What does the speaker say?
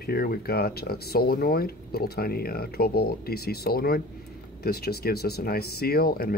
Here we've got a solenoid, little tiny 12-volt DC solenoid. This just gives us a nice seal and